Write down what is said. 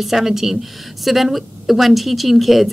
17. So then when teaching kids